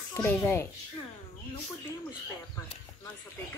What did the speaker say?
3 aí. Não, não podemos, Peppa. Nós só pegamos.